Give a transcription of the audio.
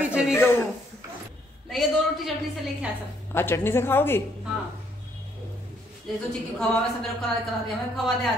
पीछे भी कहूँ। ले ये दो रोटी चटनी से लेके आ सब। आज चटनी से खाओगी? हाँ, ये तो चिक्की खवा में सब करा करा दे, हमें खवा दे।